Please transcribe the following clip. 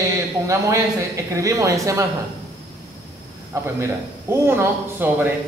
Pongamos S, escribimos S más A. Ah, pues mira, 1 sobre